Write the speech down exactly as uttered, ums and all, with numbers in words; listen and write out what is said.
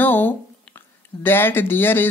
Know that there is.